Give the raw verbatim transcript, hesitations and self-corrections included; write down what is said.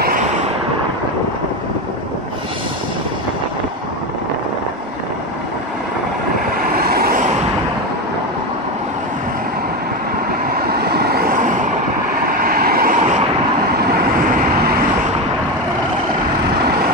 (no speech)